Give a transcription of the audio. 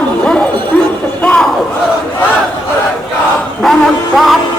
মেরে ফিরতে চায়। মানব।